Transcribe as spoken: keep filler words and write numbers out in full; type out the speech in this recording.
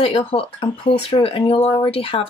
Your hook and pull through, and you'll already have